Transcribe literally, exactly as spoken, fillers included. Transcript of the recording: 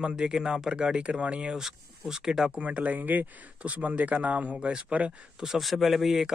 बंदे के नाम पर गाड़ी करवानी है उस उसके डॉक्यूमेंट लगेंगे, तो उस बंदे का नाम होगा इस पर। तो सबसे पहले भाई एक।